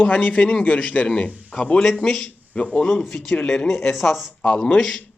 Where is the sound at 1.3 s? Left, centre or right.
Right.